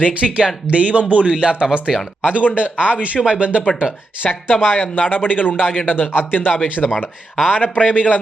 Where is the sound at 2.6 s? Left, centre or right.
Right.